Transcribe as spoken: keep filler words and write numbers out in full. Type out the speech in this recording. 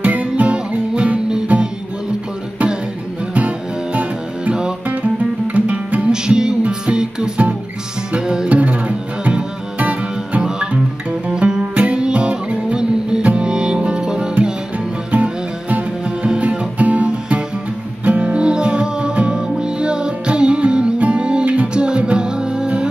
الله والنبي والقرآن معانا، نمشيو فيك فوق السلامة. الله والنبي والقرآن معانا، الله واليقين ومن تبعنا.